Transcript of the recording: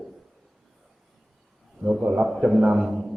แล้วก็รับจำนำ